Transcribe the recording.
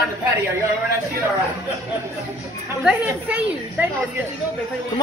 On the patio, y'all remember that shit? All right. They didn't see you. They missed it. Come